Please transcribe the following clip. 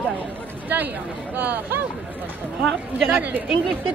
ジャイアンはハーフとかかな。ハーフじゃなくて、 English.